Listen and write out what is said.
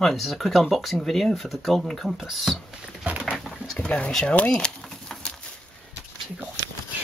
Right, this is a quick unboxing video for the Golden Compass. Let's get going, shall we? Take off.